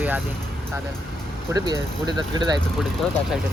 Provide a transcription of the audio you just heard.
आधी. चालेल. पुढे पुढे तिकडे जायचं, पुढे तो त्या साईडला.